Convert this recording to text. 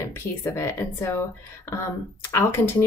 Piece of it. And so I'll continue.